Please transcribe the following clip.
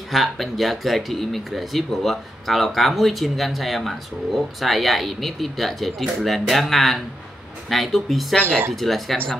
Pihak penjaga di imigrasi bahwa kalau kamu izinkan saya masuk, saya ini tidak jadi gelandangan. Nah, itu bisa nggak dijelaskan sama